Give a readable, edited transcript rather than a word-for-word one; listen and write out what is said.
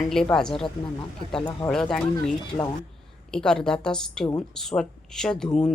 आणले बाजारातनं ना की त्याला हळद आणि मीठ लावून एक अर्धा तास ठेवून स्वच्छ धुवून.